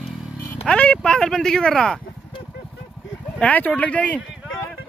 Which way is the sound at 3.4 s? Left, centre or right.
Centre.